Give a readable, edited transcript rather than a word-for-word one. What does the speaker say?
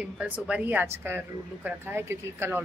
Simple sober ही आज का look रखा है, क्योंकि कल।